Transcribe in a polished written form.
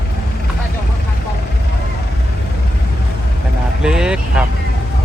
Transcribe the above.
ขนาดเล็กครับ